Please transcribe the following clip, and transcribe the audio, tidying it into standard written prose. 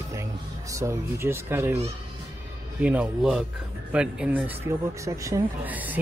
So you just got to, you know, look. But in the steelbook section,